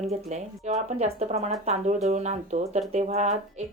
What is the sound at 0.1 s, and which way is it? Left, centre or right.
Speech, right.